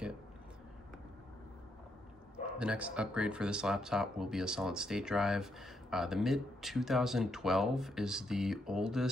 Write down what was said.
The next upgrade for this laptop will be a solid state drive. The mid 2012 is the oldest.